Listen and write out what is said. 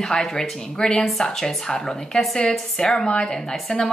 Hydrating ingredients such as hyaluronic acid, ceramide, and niacinamide.